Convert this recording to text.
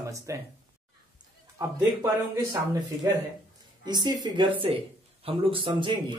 समझते हैं। आप देख पा रहे होंगे सामने फिगर है, इसी फिगर से हम लोग समझेंगे।